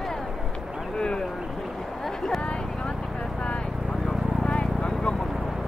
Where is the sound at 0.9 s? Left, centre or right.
Centre.